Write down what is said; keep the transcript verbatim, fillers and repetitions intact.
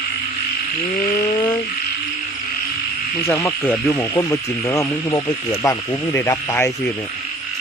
เฮ้ย มึงสั่งมาเกิดอยู่หมองคนบ่กินเนาะมึงคือบ่ไปเกิดบ้านกูมึงได้ดับตายซื่อเนี่ย